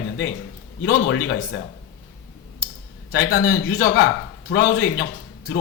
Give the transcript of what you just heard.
있는데 이런 원리가 있어요. 자, 일단은 유저가 브라우저 입력.